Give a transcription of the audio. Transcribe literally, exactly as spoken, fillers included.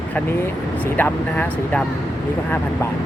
คันนี้สีดำนะฮะสีดำนี้ก็ ห้าพัน บาท